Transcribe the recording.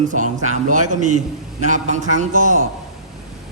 200-300ก็มีนะครับ บางครั้งก็